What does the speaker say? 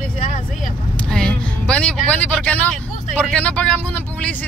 Publicidad así, papá. Wendy, ¿por qué no pagamos una publicidad?